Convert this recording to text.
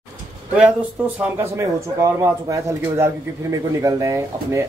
तो यार दोस्तों शाम का समय हो चुका है और मैं आ चुका है थलकी बाजार, क्योंकि फिर मेरे को निकलना है अपने।